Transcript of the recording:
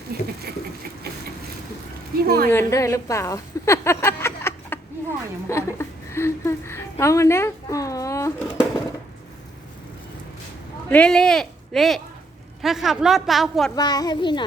มีเงินด้วยหรือเปล่า ยี่ห้ออย่างมัน เอามันเนี้ยอ๋อ เล่เล่เล่ ถ้าขับรถไปเอาขวดไวน์ให้พี่หน่อย